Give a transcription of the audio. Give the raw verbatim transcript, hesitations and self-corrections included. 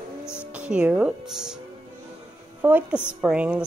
It's cute. For like the spring, the